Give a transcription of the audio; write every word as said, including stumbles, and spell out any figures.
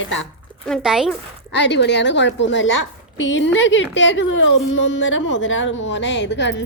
കേട്ടാ. മിഠായി. അടിപൊളിയാണ്, കുഴപ്പമൊന്നുമല്ല. പിന്നെ കിട്ടിയേക്കുന്നത് ഒന്നൊന്നര മുതലാണ് മോനെ. ഇത് കണ്ട്.